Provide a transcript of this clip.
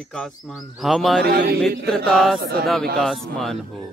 विकासमान हो। हमारी मित्रता सदा विकासमान हो।